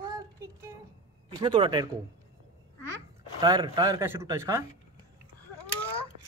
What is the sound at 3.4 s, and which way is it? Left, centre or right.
A man's voice, centre.